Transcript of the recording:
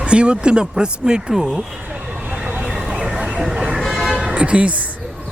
ಇವತ್ತಿನ press meet, it is.